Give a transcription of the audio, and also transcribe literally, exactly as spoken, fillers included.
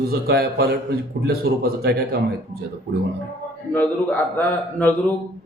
तुझं काय पालट म्हणजे कुठल्या स्वरूपाचं काय काय काम आहे तुमच्या आता पुढे होणार? नळदुर्ग, आता नळदुर्ग.